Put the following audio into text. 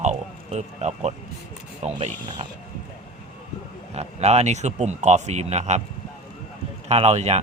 ปุ๊บแล้วกด ลงไปอีกนะครับ ครับ แล้วอันนี้คือปุ่มกรอฟิล์มนะครับ ถ้าเรา